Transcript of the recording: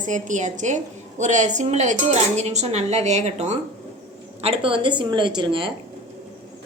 சேர்த்தியாச்சு. ஒரு சிம்மில் வச்சு ஒரு 5 நிமிஷம் நல்லா வேகட்டும். அடுப்பை வந்து சிம்மில் வச்சுருங்க.